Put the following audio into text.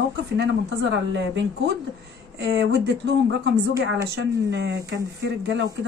موقف ان أنا منتظره ال PIN code، واديت لهم رقم زوجي علشان كان في رجاله وكده.